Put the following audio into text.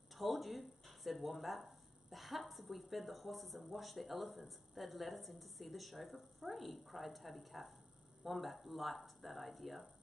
"Told you," said Wombat. "Perhaps if we fed the horses and washed the elephants, they'd let us in to see the show for free," cried Tabby Cat. Wombat liked that idea.